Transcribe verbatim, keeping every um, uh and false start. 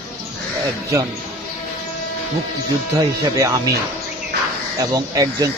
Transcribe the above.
একজন মুক্তিযোদ্ধা হিসেবে আমি এবং একজন।